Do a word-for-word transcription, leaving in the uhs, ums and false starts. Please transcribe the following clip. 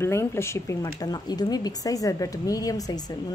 Nine plus shipping மட்டும்தான். இதுவுமே big size but medium size.